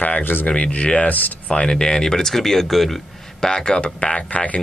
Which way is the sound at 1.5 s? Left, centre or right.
Centre.